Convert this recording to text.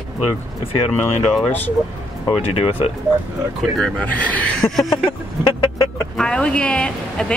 Luke, if you had $1 million, what would you do with it? Quit Graymatter. I would get a big